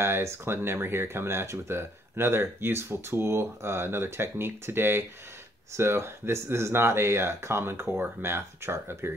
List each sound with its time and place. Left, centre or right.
0.0 s speech: right